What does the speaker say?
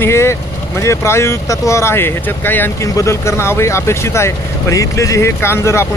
हे म्हणजे प्रायोगिक तत्वावर आहे, ह्याच्यात काही आणखीन बदल करणं अपेक्षित आहे. पण इथले जे हे कान जर आपण